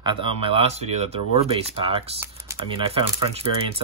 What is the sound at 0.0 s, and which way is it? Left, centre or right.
Speech, centre.